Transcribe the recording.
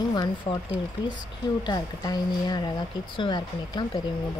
140 rupees. க்யூட்டாக இருக்குது, டைனியாக அழகாக கிட்ஸும் வேர் பண்ணிக்கலாம், பெரியவங்களும்.